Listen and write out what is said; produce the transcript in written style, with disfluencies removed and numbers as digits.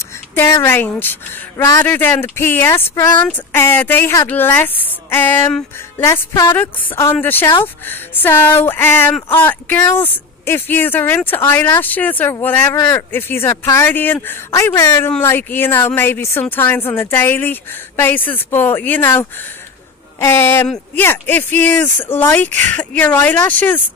Their range rather than the PS brand. They had less products on the shelf. So girls, if you are into eyelashes or whatever, if you are partying, I wear them like, you know, maybe sometimes on a daily basis, but you know, yeah, if you like your eyelashes,